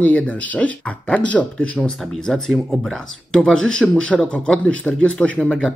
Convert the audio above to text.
1.6, a także optyczną stabilizację obrazu. Towarzyszy mu szerokokątny 48 MP